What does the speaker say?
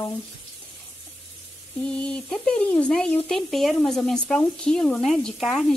E temperinhos, né? E o tempero, mais ou menos, para 1 quilo, né, de carne.